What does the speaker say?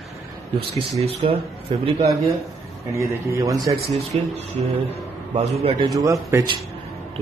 ये उसकी स्लीव्स का फैब्रिक आ गया। एंड ये देखिए, ये one side sleeves के बाजू पे अटैच होगा पैच। तो।